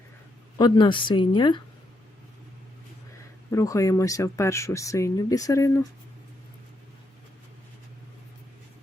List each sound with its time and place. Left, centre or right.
0.6 s a woman's voice: centre
3.5 s speech: centre